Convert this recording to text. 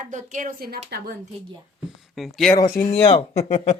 તો કેરોસીન આપતા બંધ થઈ ગયા. કેરોસીન આવ.